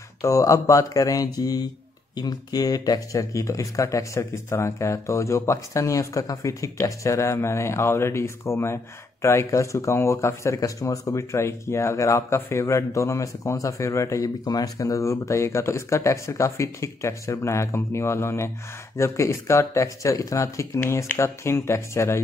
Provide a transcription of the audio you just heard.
तो अब बात करें जी इनके टेक्सचर की, तो इसका टेक्सचर किस तरह का है। तो जो पाकिस्तानी है उसका काफ़ी थिक टेक्सचर है। मैंने ऑलरेडी इसको मैं ट्राई कर चुका हूँ और काफ़ी सारे कस्टमर्स को भी ट्राई किया है। अगर आपका फेवरेट दोनों में से कौन सा फेवरेट है ये भी कमेंट्स के अंदर ज़रूर बताइएगा। तो इसका टेक्सचर काफ़ी थिक टेक्सचर बनाया कंपनी वालों ने, जबकि इसका टेक्सचर इतना थिक नहीं है, इसका थिन टेक्सचर है।